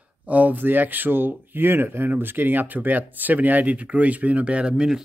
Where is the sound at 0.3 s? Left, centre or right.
Right.